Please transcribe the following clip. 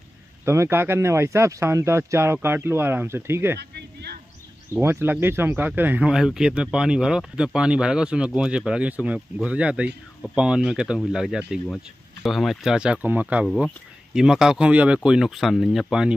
तुम्हें क्या करने भाई साहब, शांत और चारों काट लो आराम से, ठीक है। गोंच लग गई तो हम क्या करें, हमारे खेत में पानी भरो तो पानी भर गया, उसमें गोंचे पड़ गई, उसमें घुस जाता ही और पावन में कहता हूँ लग जाती गोंच। तो हमारे चाचा को मक्का वो, ये मक्का को भी अब कोई नुकसान नहीं है, पानी।